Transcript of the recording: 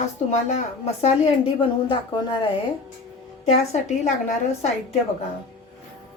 आज तुम्हाला मसाले अंडी बनवून दाखवणार आहे. त्यासाठी लागणारं साहित्य बघा.